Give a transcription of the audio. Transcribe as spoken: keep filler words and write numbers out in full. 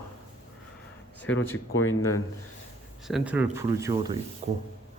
새로 짓고 있는 센트럴 푸르지오도 있고.